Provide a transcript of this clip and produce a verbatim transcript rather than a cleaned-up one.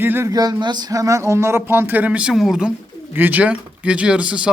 Gelir gelmez hemen onlara panteremisin vurdum. Gece, gece yarısı.